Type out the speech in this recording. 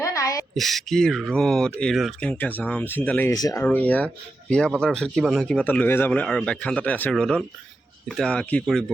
ইছ, কি ৰ'দ! এই ৰ'দত কেনেকৈ যাম চিন্তা লাগি আছে। আৰু এয়া বিয়া পতাৰ পিছত কিবা নহয় কিবা এটা লৈয়ে যাবলৈ। আৰু বাইকখন তাতে আছে ৰ'দত, এতিয়া কি কৰিব?